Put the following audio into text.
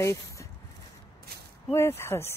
Life with Husky.